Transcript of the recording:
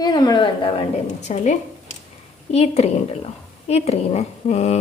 ഇനി നമ്മൾ എന്താ വേണ്ടതെന്ന് വെച്ചാൽ ഈ 3 ഉണ്ടല്ലോ, ഈ 3നെ.